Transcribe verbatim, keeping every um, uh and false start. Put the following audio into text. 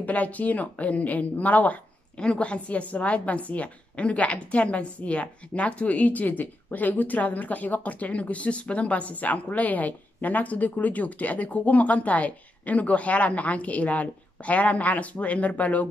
Balajiino, malawax. Cunug waxaan siiyaa sabaayad baan siiyaa, cunuga cabitaan baan siiyaa. Naagta waa ii jeeday, waxay igu tiraahda marka wax iga qortay, cunuga suus badan baa siisa. Aan ku leeyahay, na naagta haday kula joogtay, aday kugu maqan tahay, cunuga waxyaalaha macaan ka ilaali. Waxyaalaha macaan asbuuci mar baa loo.